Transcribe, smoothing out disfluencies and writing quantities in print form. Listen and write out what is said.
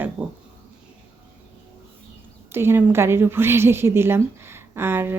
রাখবো। তো এখানে আমি গাড়ির উপরে রেখে দিলাম। আর।